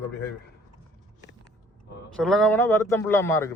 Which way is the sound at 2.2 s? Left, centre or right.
Centre.